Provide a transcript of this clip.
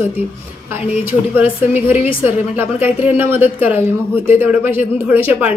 होती आणि छोटी परस मी घरी विसरले. म्हटलं आपण काहीतरी यांना मदत करावी. मग होते तेवढ्या पैशातून थोड्याशा.